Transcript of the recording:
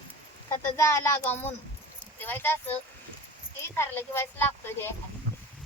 का तर जायला लागावं म्हणून. ते व्हायचं असं की विचारलं की व्हायचं लागतं ते एखादं.